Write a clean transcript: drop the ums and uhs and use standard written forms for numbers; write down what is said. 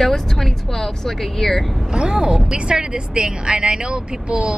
That was 2012, so like a year. Oh. We started this thing, and I know people